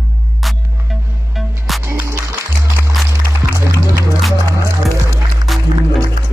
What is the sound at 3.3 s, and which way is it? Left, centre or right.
Music, right.